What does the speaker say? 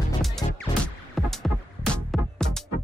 (no speech)